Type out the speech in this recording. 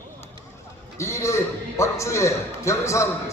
2레인 박주혜 경산.